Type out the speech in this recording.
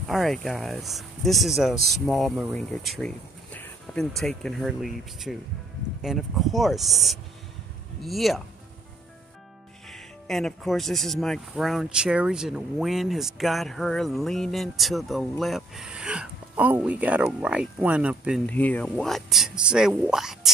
All right, guys, this is a small moringa tree. I've been taking her leaves too. And of course, yeah. And of course, this is my groundcherries, and the wind has got her leaning to the left. Oh, we got a ripe one up in here. What? Say what?